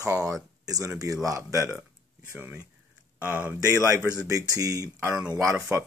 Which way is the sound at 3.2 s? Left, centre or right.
Centre.